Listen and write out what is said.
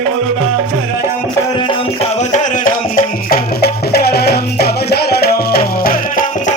మురుగా. శరణం శరణం తవ శరణం. శరణం తవ శరణం. శరణం.